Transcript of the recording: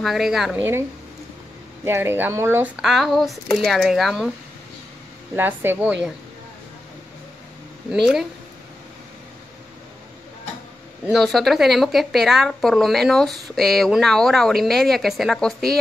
A agregar, miren, le agregamos los ajos y le agregamos la cebolla. Miren, nosotros tenemos que esperar por lo menos una hora, hora y media que sea la costilla.